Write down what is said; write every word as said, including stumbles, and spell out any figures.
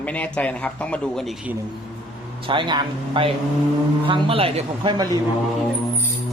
ไม่แน่ใจนะครับ ต้องมาดูกันอีกทีหนึ่ง ใช้งานไป พังเมื่อไหร่เดี๋ยวผมค่อยมารีวิวอีกทีหนึ่ง